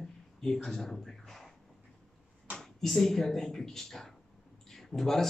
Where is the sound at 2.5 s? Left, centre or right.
Centre.